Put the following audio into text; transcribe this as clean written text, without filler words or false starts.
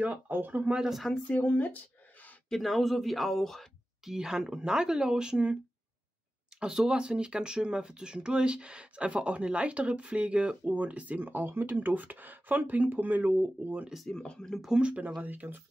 Auch nochmal das Handserum mit. Genauso wie auch die Hand- und Nagellotion. Auch sowas finde ich ganz schön mal für zwischendurch. Ist einfach auch eine leichtere Pflege und ist eben auch mit dem Duft von Pink Pomelo und ist eben auch mit einem Pumpspender, was ich ganz